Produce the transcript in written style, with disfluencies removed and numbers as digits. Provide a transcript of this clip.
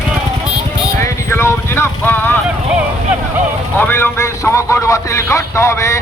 ইনকিলাব জিন্দাবাদ। অবিলম্বে শ্রম কোড বাতিল করতে হবে।